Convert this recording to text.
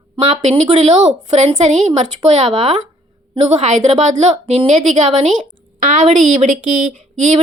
మా పిన్ని గుడిలో ఫ్రెండ్స్ అని మర్చిపోయావా? నువ్వు హైదరాబాద్లో నిన్నే దిగావని ఆవిడ ఈవిడికి, ఈవిడ.